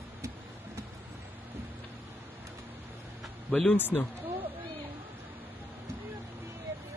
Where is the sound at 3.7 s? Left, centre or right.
Left.